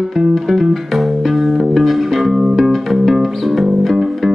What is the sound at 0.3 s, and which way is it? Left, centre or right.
Music, centre.